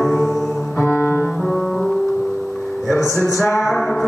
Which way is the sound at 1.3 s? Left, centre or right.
Centre.